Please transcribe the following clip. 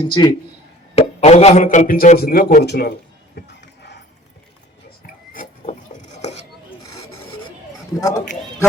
అవగాహన కల్పించవలసిందిగా కోరుచున్నాను.